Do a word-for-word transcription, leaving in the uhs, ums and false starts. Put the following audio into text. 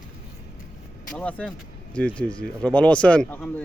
ভালো আছেন? জি জি জি, আপনারা ভালো আছেন? আলহামদুলিল্লাহ।